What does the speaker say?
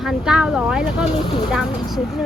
1,900 แล้วก็มีสีดำอีกชุดหนึ่ง